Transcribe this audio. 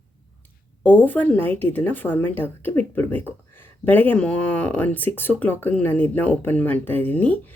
Over night ಇದನ್ನು ferment ಆಗೋಕ್ಕೆ ಬಿಟ್ಬಿಡಬೇಕು. ಬೆಳಗ್ಗೆ ಒಂದು 6 ಓ ಕ್ಲಾಕಿಗೆ ನಾನು ಇದನ್ನ ಓಪನ್ ಮಾಡ್ತಾಯಿದ್ದೀನಿ.